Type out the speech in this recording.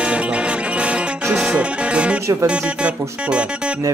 Čiso, kdo může ven zítra po škole?